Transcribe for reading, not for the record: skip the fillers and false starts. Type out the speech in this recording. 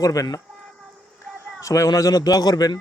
করবেন না, সবাই ওনার জন্য দোয়া করবেন।